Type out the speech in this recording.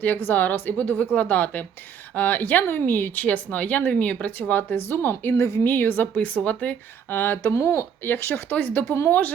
Як зараз, і буду викладати. Я не вмію, чесно, я не вмію працювати з Zoom і не вмію записувати. Тому, якщо хтось допоможе.